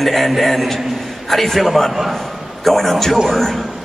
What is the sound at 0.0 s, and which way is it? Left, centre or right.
A man's voice, centre.